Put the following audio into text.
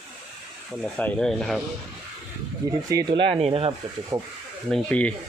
คนละใส่เลยนะครับ 24 ตุลานี่นะครับก็จะครบ 1 ปี